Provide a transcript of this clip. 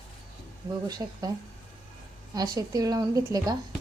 बघू शकताय, असे तीळ लावून घेतले का.